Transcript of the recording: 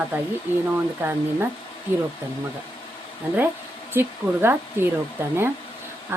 ಆಗಿ ಏನೋ ಒಂದು ಕಾರಣದಿಂದ ತೀರೋಗ್ತಾನೆ ಮಗ, ಅಂದರೆ ಚಿಕ್ಕ ಹುಡುಗ ತೀರೋಗ್ತಾನೆ.